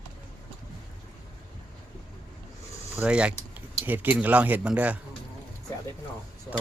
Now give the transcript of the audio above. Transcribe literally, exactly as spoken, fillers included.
ผู้ใดอยากเฮ็ดกินก็ลองเฮ็ดเบิ่งเด้อ แซ่บได้พี่น้อง.